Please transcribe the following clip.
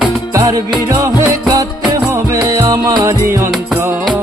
তার বিরহে কাঁদতে হবে আমারই অন্তর।